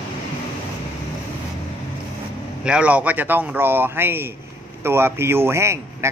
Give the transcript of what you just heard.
แล้วเราก็จะต้องรอให้ตัว PU แห้งนะ